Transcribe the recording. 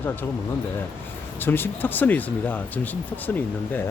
저거 먹는데 점심 특선이 있습니다. 점심 특선이 있는데.